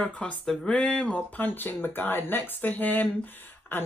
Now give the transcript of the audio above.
Across the room or punching the guy next to him and